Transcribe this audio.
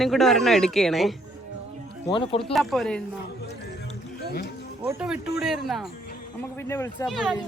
കൂടെ ഒരെണ്ണം എടുക്കണേ. മോനെ കൊടുത്താ പോരായിരുന്നോ? ഓട്ടോ വിട്ടുകൂടായിരുന്നാ? നമുക്ക് പിന്നെ വിളിച്ചാ പോരെ.